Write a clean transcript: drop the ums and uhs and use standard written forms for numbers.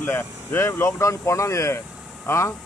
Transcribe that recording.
हे lockdown कोणाक हे? आं.